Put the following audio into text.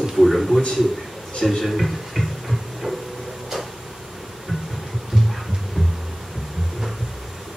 布仁波切先生。